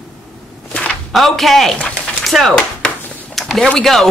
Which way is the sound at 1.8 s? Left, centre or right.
Left.